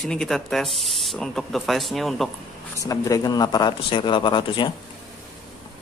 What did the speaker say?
Sini kita tes untuk device-nya untuk Snapdragon 800 seri 800 ya.